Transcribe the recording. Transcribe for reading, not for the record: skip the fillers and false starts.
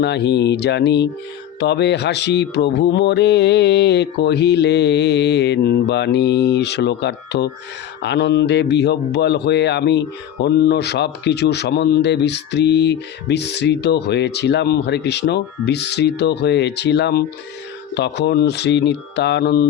নাহি জানি, তবে হাসি প্রভু মোরে কহিলেন বাণী। শ্লোকার্থ, আনন্দে বিহ্বল হয়ে আমি অন্য সব কিছু সম্বন্ধে বিস্মৃত হয়েছিলাম। হরে কৃষ্ণ, বিস্মৃত হয়েছিলাম। তখন শ্রী নিত্যানন্দ।